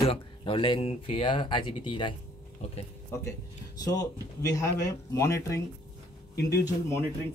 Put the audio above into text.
Rồi lên phía IGBT đây. Ok. Okay. So we have a monitoring, individual monitoring.